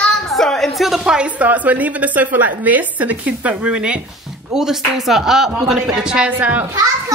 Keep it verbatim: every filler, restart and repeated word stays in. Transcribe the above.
So until the party starts, we're leaving the sofa like this so the kids don't ruin it. All the stools are up. We're gonna put the chairs out.